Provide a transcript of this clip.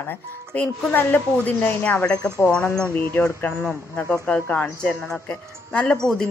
അപ്പോൾ എനിക്കും നല്ല പൂതി ഉണ്ടായിനി അവിടെയൊക്കെ പോകണമെന്നും വീഡിയോ എടുക്കണമെന്നും നിങ്ങൾക്കൊക്കെ അത് കാണിച്ചു തരണമെന്നൊക്കെ നല്ല പൂതി.